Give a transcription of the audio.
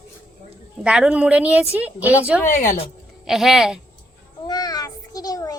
দারুণ মুড়ে নিয়েছি। এই যে হয়ে গেল। হ্যাঁ। না, আইসক্রিম।